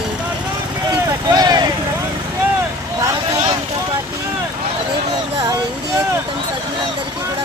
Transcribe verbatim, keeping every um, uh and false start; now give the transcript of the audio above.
గుత్తి పట్టణ ప్రముఖులకు, భారతీయ జనతా పార్టీ, అదేవిధంగా ఎన్డీఏ కూటమి సభ్యులందరికీ కూడా.